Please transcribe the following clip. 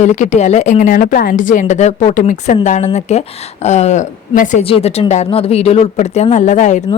കിട്ടിയാൽ എങ്ങനെയാണ് പ്ലാന്റ് ചെയ്യേണ്ടത്, പോട്ടി മിക്സ് എന്താണെന്നൊക്കെ മെസ്സേജ് ചെയ്തിട്ടുണ്ടായിരുന്നു. അത് വീഡിയോയിൽ ഉൾപ്പെടുത്തിയാൽ നല്ലതായിരുന്നു.